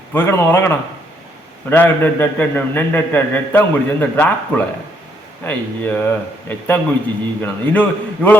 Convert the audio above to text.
പോയി കിടന്ന് ഉറങ്ങണം. രക്തം കുടിച്ച് എന്താ ഡ്രാക്കുള? അയ്യോ, രക്തം കുടിച്ച് ജീവിക്കണം. ഇനി ഇവള്.